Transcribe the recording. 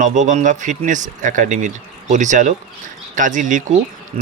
Nabaganga fitness একাডেমির পরিচালক কাজী লিকু।